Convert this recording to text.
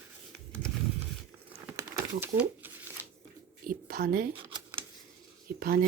그리고 이 판에.